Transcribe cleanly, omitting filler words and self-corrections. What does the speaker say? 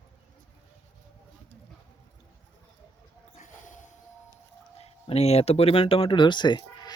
মানে এত পরিমাণে টমেটো ধরছে।